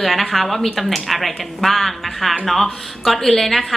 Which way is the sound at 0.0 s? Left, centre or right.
Centre.